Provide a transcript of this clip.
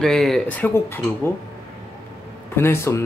노래 세 곡 부르고 보낼 수 없는.